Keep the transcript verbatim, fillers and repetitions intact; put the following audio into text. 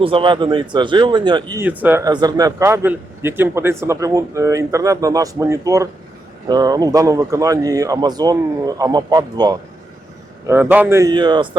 Заведений, це живлення і це Ethernet кабель, яким подається напряму е, інтернет на наш монітор, е, ну, в даному виконанні Amazon Amapad два. Е, Даний е,